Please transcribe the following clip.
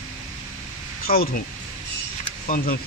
套筒换成。